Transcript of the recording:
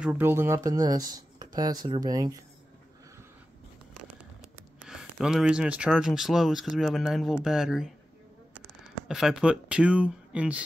We're building up in this capacitor bank. The only reason it's charging slow is because we have a 9-volt battery. If I put two in